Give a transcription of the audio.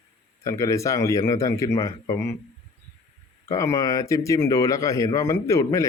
ท่านก็เลยสร้างเหรียญของท่านขึ้นมา ผม ก็เอามาจิ้มจิ้มดูแล้วก็เห็นว่ามันดูดแม่เหล็ก